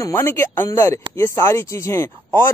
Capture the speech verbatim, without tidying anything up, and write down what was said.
मन के अंदर ये सारी चीजें और।